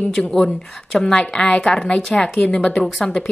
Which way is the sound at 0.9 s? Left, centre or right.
Centre.